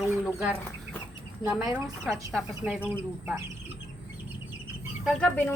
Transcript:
Lugar na mayroong scratch tapos mayroong lupa. Kagabi nung